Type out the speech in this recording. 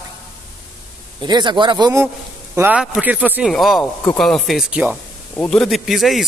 Beleza? Agora vamos lá, porque ele falou assim, ó, o que o Alan fez aqui, ó. O duro de piso é isso.